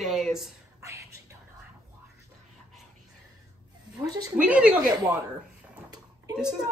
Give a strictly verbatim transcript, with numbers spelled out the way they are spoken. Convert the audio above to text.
Days. I actually don't know how to wash that. I don't either. We're just gonna We need to go get water. This is.